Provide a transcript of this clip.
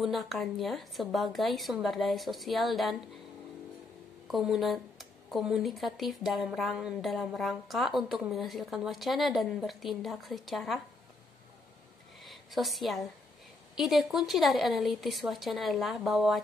Menggunakannya sebagai sumber daya sosial dan komunikatif dalam rangka untuk menghasilkan wacana dan bertindak secara sosial. Ide kunci dari analisis wacana adalah bahwa